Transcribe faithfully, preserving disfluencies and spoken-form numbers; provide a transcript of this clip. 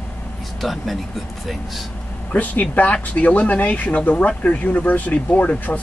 He's done many good things. Christie backs the elimination of the Rutgers University Board of Trustees.